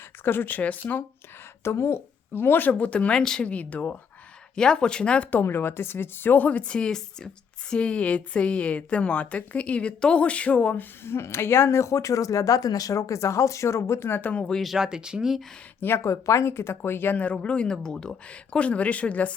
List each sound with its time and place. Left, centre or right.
0.3 s speech: left
1.6 s speech: left; by 3.5 s centre
3.5 s speech: left
4.5 s speech: centre
5.4 s speech: left
11.0 s speech: left
14.2 s speech: left
14.6 s speech: centre
16.0 s speech: left